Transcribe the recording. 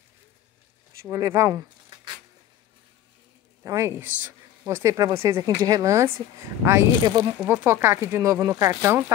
Acho que vou levar um. Então é isso. Mostrei pra vocês aqui de relance. Aí eu vou focar aqui de novo no cartão, tá?